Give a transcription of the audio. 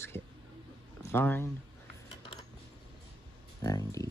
Fine. 90.